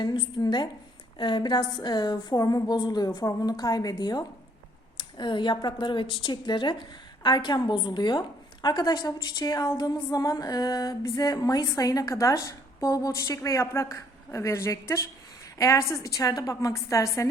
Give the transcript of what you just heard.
Üstünde biraz formu bozuluyor, formunu kaybediyor. Yaprakları ve çiçekleri erken bozuluyor. Arkadaşlar, bu çiçeği aldığımız zaman bize Mayıs ayına kadar bol bol çiçek ve yaprak verecektir. Eğer siz içeride bakmak isterseniz.